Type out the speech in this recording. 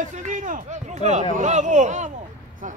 Sredina! Druga, bravo!